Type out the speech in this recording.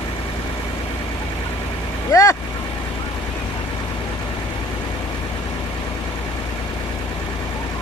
Yeah.